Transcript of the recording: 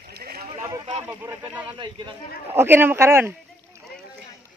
Okay na mo karon.